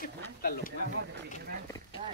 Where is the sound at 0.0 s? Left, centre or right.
Left.